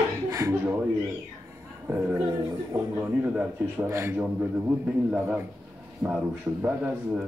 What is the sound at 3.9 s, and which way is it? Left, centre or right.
Speech, right.